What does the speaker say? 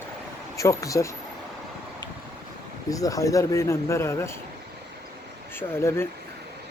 Çok güzel. Biz de Haydar Bey'le beraber şöyle bir